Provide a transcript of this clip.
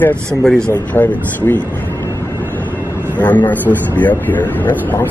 That's somebody's like private suite. And I'm not supposed to be up here. That's possible.